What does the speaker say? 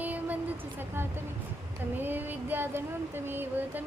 बन्धुः च सखा त्वमेव, त्वमेव विद्या धनं त्वमेव।